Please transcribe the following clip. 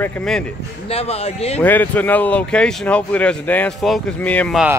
Recommend it. Never again. We're headed to another location. Hopefully there's a dance floor because me and my